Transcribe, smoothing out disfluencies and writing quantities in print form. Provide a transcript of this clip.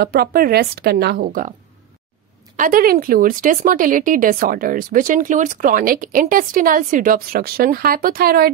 Proper rest करना होगा। Other includes dysmotility disorders, which includes chronic intestinal pseudoobstruction, hypothyroidism.